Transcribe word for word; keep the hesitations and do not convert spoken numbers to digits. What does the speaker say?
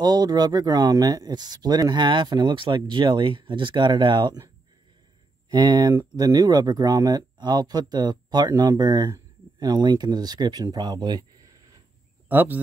Old rubber grommet, it's split in half and it looks like jelly. I just got it out. And the new rubber grommet, I'll put the part number and a link in the description probably. Up